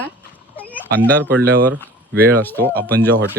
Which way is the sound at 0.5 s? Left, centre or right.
Centre.